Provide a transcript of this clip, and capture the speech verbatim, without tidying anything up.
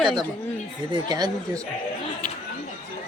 కదమ్మా, ఇది క్యాన్సిల్ చేసుకో.